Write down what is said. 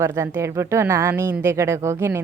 ಅಂತ ಹೇಳ್ಬಿಟ್ಟು ನಾನು ಹಿಂದೆಗಡೆಗೆ ಹೋಗಿ.